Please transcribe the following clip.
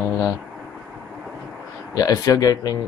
Yeah, if you're getting